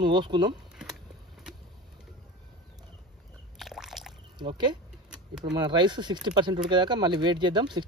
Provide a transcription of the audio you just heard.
పోసుకుందాం. ఓకే, ఇప్పుడు మన రైస్ 60% ఉడికేదాకా మళ్ళీ వెయిట్ చేద్దాం.